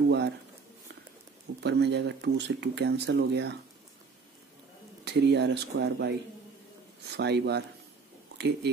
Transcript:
2r ऊपर में जाएगा, 2 से 2 कैंसिल हो गया, 3r square by 5r। Okay.